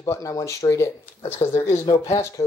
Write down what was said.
Button, I went straight in. That's because there is no passcode.